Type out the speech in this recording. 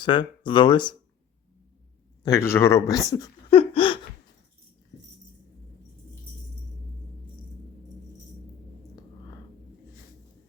Все, здались? Як же горобець.